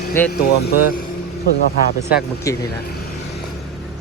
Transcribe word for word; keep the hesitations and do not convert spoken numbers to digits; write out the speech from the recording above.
นี่ตัวอำเภอเพิ่งเอาพาไปซักเมื่อกี้นี่นะ